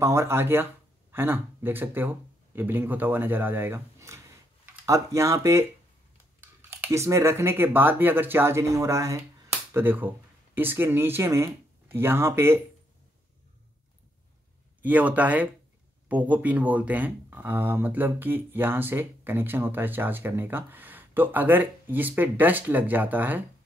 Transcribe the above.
Power आ गया है ना, देख सकते हो ये ब्लिंक होता हुआ नज़र आ जाएगा। अब यहाँ पे इसमें रखने के बाद भी अगर चार्ज नहीं हो रहा है तो देखो इसके नीचे में यहाँ पे ये होता है पोगो पिन बोलते हैं, मतलब कि यहाँ से कनेक्शन होता है चार्ज करने का। तो अगर इस पे डस्ट लग जाता है।